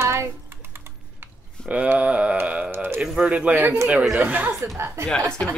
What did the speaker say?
Inverted land. There we go. Really fast at that. Yeah, it's gonna be.